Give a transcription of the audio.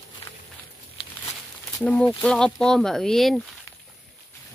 Nemu klopo, Mbak Win.